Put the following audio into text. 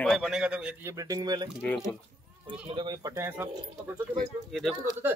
भाई बनेगा। देखो एक ये ब्रीडिंग मेल है। बिल्कुल। और इसमें देखो ये पटे हैं सब, ये देखो।